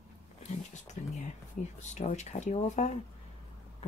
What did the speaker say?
And just bring your storage caddy over.